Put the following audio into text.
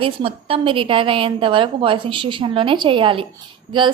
మొత్తం మీరు రిటైర్ అయ్యేంత వరకు బాయ్స్ ఇన్స్టిట్యూషన్లోనే చేయాలి. గర్ల్స్.